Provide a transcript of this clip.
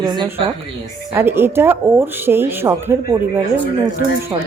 পুরনো শখ, আর এটা ওর সেই শখের পরিবারের নতুন সদস্য।